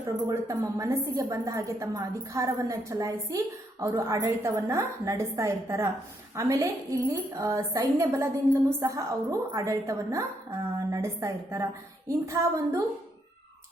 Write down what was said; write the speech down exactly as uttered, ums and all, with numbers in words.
ಪ್ರಭುಗಳು ತಮ್ಮ ಮನಸ್ಸಿಗೆ ಬಂದ ಹಾಗೆ ತಮ್ಮ ಅಧಿಕಾರವನ್ನ ಚಲಾಯಿಸಿ ಅವರು ಆಡಳಿತವನ್ನ ನಡೆಸ್ತಾ ಇರ್ತಾರ. ಆಮೇಲೆ ಇಲ್ಲಿ ಆ, ಸೈನ್ಯ ಬಲದಿಂದಲೂ ಸಹ ಅವರು ಆಡಳಿತವನ್ನ ಆ, ನಡೆಸ್ತಾ ಇರ್ತಾರ. ಇಂಥ ಒಂದು.